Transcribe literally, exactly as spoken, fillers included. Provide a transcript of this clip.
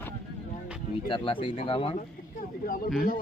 विचारला असेल ना का मग? हम्म?